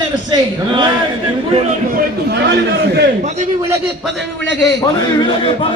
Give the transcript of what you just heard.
அரசே, பதவி விலகு, பதவி விலகு. பதவி விலகு.